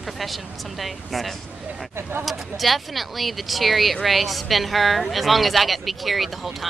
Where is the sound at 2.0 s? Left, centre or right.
Right.